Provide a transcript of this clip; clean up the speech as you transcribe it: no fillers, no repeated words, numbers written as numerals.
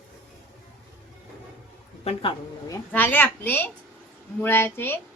पण काढून घेऊया. झाले आपले मुळ्याचे.